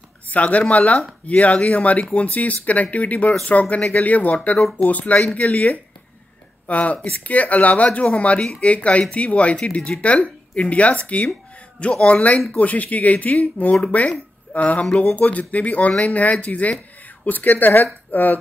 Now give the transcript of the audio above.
सागरमाला ये आ गई हमारी कौन सी कनेक्टिविटी स्ट्रॉन्ग करने के लिए, वाटर और कोस्ट लाइन के लिए। इसके अलावा जो हमारी एक आई थी वो आई थी digital India scheme, जो ऑनलाइन कोशिश की गई थी मोड में हम लोगों को जितने भी ऑनलाइन है चीज़ें उसके तहत।